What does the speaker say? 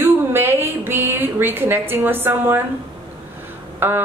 You may be reconnecting with someone.